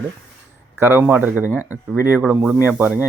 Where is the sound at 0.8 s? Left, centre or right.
Centre.